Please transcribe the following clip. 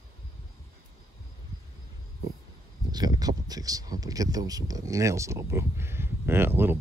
Oh, he's got a couple ticks. I'll have to get those with the nails, little boo. Yeah, a little.